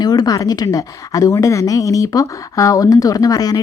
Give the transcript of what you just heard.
പറഞ്ഞിട്ടുണ്ട്. അതുകൊണ്ട് തന്നെ ഇനിയിപ്പോൾ ഒന്നും തുറന്നു പറയാനായിട്ട്.